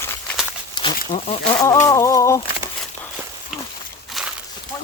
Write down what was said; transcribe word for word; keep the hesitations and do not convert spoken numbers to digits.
Oh, oh, oh, oh, oh, oh.